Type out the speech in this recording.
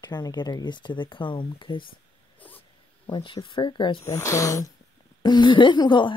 Trying to get her used to the comb, because once your fur grows back in, then we'll